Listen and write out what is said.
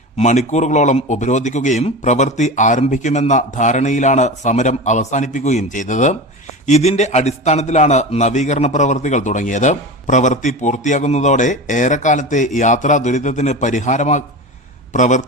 മണിക്കൂറുകളോളം ഉപരോധിക്കുകയും പ്രവൃത്തി ആരംഭിക്കുമെന്ന ധാരണയിലാണ് സമരം അവസാനിപ്പിക്കുകയും ചെയ്തത്. ഇതിന്റെ അടിസ്ഥാനത്തിലാണ് നവീകരണ പ്രവൃത്തികൾ തുടങ്ങിയത്. പ്രവൃത്തി പൂർത്തിയാകുന്നതോടെ ഏറെക്കാലത്തെ യാത്രാ ദുരിതത്തിന് പരിഹാരമാ. പ്രവൃത്തി.